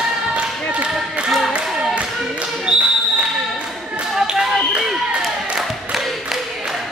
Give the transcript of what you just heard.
Ja, het is echt heel lekker.